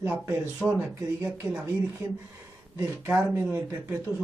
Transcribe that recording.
La persona que diga que la Virgen del Carmen o del Perpetuo.